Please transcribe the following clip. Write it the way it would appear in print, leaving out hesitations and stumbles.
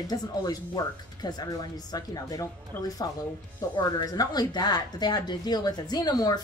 It doesn't always work because everyone is like, you know, they don't really follow the orders. And not only that, but they had to deal with a xenomorph.